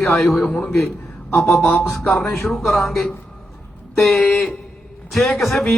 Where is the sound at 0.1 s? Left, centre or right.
Centre.